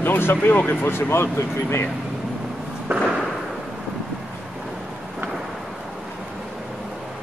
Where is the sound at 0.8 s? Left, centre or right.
Left.